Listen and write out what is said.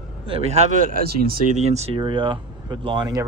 There we have it. As you can see, the interior, hood lining,